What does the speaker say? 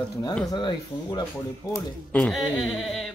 Tunaanza sasa ifungula polepole.